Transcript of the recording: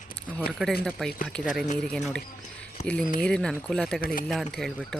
ಹೊರಗಡೆಯಿಂದ ಪೈಪ್ ಹಾಕಿದ್ದಾರೆ ನೀರಿಗೆ ನೋಡಿ. ಇಲ್ಲಿ ನೀರಿನ ಅನುಕೂಲತೆಗಳಿಲ್ಲ ಅಂತ ಹೇಳಿಬಿಟ್ಟು.